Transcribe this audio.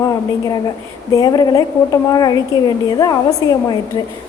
அப்படிங்கிறாங்க. தேவர்களை கூட்டமாக அழிக்க வேண்டியது அவசியமாயிற்று.